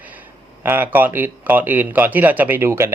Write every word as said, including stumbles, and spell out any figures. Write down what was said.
ก่อนอื่นก่อนอื่นก่อนที่เราจะไปดูกัน